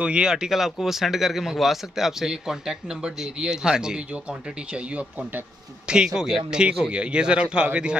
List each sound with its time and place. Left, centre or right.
0.0 s speech: centre
4.1 s speech: right
5.9 s speech: centre
6.9 s speech: right